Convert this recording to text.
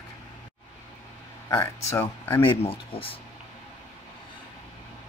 Alright, so I made multiples.